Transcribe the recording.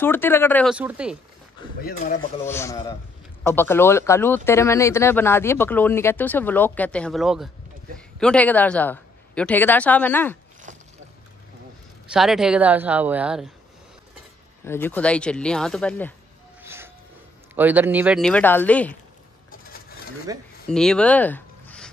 सुरती रगड़ रहे हो, सुरती। भैया तुम्हारा बकलोल बना रहा। और बकलोल कालू तेरे मैंने इतने बना दिए, बकलोल नहीं कहते उसे, व्लॉग कहते हैं, व्लॉग। क्यों ठेकेदार साहब? यो ठेकेदार साहब है ना, सारे ठेकेदार साहब हो यार। जी खुदाई चल रही है। हाँ तो पहले और इधर नीवे नीवे डाल दी, नीव।